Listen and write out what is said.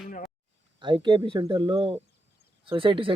IKP సెంటర్లో society.